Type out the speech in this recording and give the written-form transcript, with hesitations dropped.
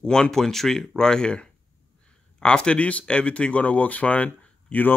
1.3 right here. After this, everything gonna work fine. You don't